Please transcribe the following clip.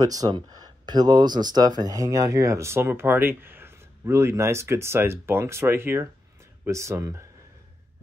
Put some pillows and stuff and hang out here, have a slumber party. Really nice, good sized bunks right here with some.